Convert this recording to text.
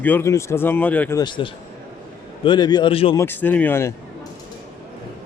Gördüğünüz kazan var ya arkadaşlar. Böyle bir arıcı olmak isterim yani.